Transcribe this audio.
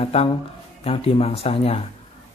Binatang yang dimangsanya.